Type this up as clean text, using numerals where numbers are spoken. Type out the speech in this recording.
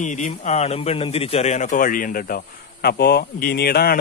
നീരിയും ആണും പെണ്ണും തിരിച്ചറിയാനൊക്കെ വഴിയുണ്ട് കേട്ടോ. അപ്പോ ഗിനിയുടെ ആണ്.